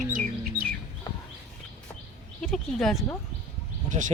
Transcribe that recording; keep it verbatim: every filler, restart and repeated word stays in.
এটা কি গাছ গো? ওটা।